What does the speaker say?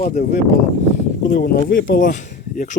Випала. Коли вона випала, якщо